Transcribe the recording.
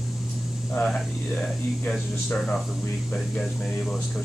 Yeah, you guys are just starting off the week, but you guys been able, as Coach